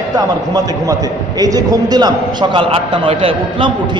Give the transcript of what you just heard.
আমার ঘুমাতে ঘুমাতে এই যে ঘুম দিলাম, সকাল 8টা 9টায় উঠলাম, উঠি।